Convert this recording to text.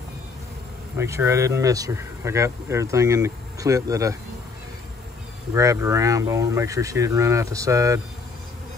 Make sure I didn't miss her. I got everything in the clip that I grabbed around, but I want to make sure she didn't run out the side.